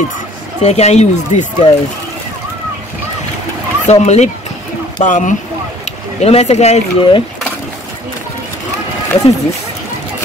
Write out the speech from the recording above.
So you can use this, guys. Some lip balm. You know what I say, guys? Yeah. What is this?